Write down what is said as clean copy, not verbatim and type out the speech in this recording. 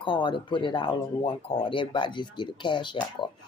Card and put it all on one card. Everybody just get a Cash App card.